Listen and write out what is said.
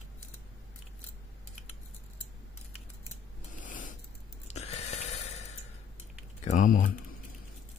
Come on.